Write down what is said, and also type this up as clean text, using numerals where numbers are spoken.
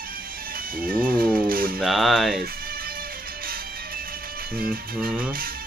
Ooh, nice.